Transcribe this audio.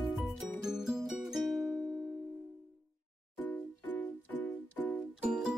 (no speech)